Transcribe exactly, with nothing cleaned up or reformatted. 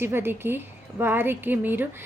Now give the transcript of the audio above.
చివరికి వారికి మీరు.